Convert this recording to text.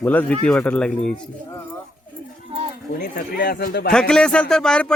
मलाच भीती वाटायला लागली यायची. कोणी थकले असेल तर थकले असेल तर बाहेर.